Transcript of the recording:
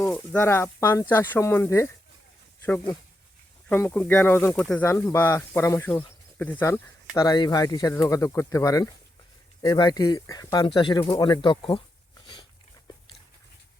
তো যারা পান চাষ সম্বন্ধে সম্যক জ্ঞান অর্জন করতে চান বা পরামর্শ পেতে চান, তারা এই ভাইটির সাথে যোগাযোগ করতে পারেন। এই ভাইটি পান চাষের উপর অনেক দক্ষ।